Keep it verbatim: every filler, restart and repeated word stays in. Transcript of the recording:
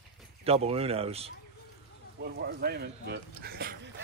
Double Unos. Wasn't where I was aiming, but.